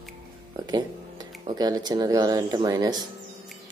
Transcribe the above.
Okay, ఒకవేళ చిన్నది కావాలంటే మైనస్.